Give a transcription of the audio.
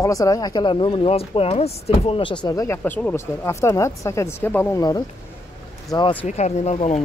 Xohlasalaring akalar nomerini yozib qo'yamiz, telefonlashasizlarda gaplashib olaverasizlar. Avtomat, sakadiska balonlari, заводской karnilal balon.